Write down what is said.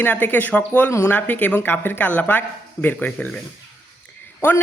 থেকে সকল মুনাফিক এবং কাফেরকে আল্লাহ পাক বের করে ফেলবেন। অন্য।